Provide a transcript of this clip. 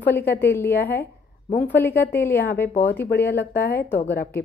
मूंगफली का तेल लिया है। मूंगफली का तेल यहाँ पे बहुत ही बढ़िया लगता है, तो अगर आपके